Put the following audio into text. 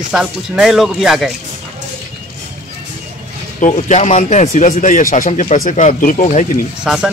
इस साल कुछ नए लोग भी आ गए। तो क्या मानते हैं, सीधा सीधा ये शासन के पैसे का दुरुपयोग है कि नहीं? शासन।